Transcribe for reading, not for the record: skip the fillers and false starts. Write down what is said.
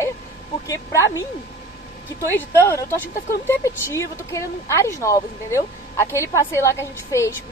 Porque pra mim, que tô editando, eu tô achando que tá ficando muito repetitivo, eu tô querendo ares novos, entendeu? Aquele passeio lá que a gente fez, tipo,